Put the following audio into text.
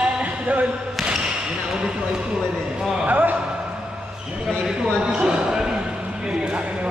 Betul. Dia nak order suruh itu ni. Apa? Dia nak itu nanti. Tak kena.